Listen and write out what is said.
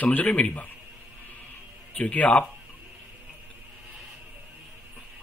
समझ रहे मेरी बात? क्योंकि आप।